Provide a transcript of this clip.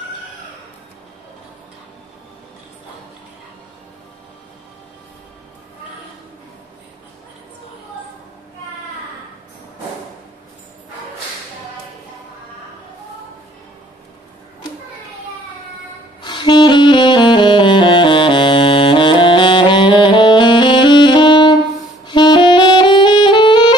(no speech)